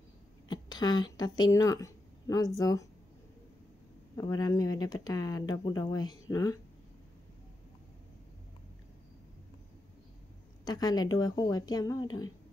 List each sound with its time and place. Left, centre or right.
0.5 s speech: centre
4.2 s speech: centre
10.6 s speech: centre